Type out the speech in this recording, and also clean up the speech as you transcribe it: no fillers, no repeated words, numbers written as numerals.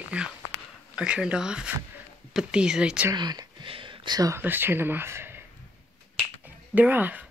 Now are turned off, but these lights are on. So let's turn them off. They're off.